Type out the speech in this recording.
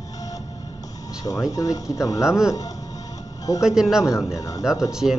しかも相手のデッキ多分ラム、高回転ラムなんだよな。で、あと遅延。